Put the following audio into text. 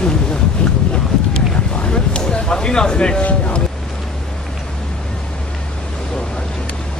Martina ist next.